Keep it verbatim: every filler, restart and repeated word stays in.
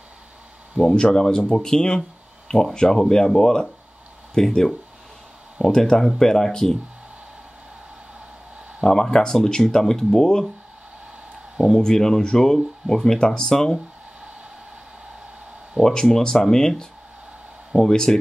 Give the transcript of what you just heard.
Vamos jogar mais um pouquinho. Ó, já roubei a bola. Perdeu. Vamos tentar recuperar aqui. A marcação do time tá muito boa. Vamos virando o jogo. Movimentação. Ótimo lançamento. Vamos ver se ele